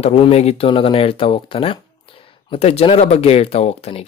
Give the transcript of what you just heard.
Room ಹೇಗಿತ್ತು ಅನ್ನೋದನ್ನು ಹೇಳ್ತಾ ಹೋಗ್ತಾನೆ, ಮತ್ತು ಜನರ ಬಗ್ಗೆ ಹೇಳ್ತಾ ಹೋಗ್ತಾನೆ. ಈಗ.